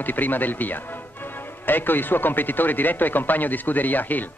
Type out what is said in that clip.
Prima del via. Ecco il suo competitore diretto e compagno di scuderia Hill.